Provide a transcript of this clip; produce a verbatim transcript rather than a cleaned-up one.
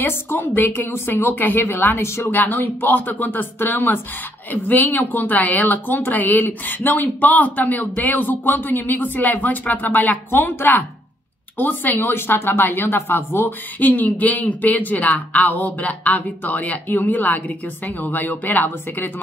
Esconder quem o Senhor quer revelar neste lugar. Não importa quantas tramas venham contra ela, contra ele. Não importa, meu Deus, o quanto o inimigo se levante para trabalhar contra. O Senhor está trabalhando a favor e ninguém impedirá a obra, a vitória e o milagre que o Senhor vai operar. Você crê?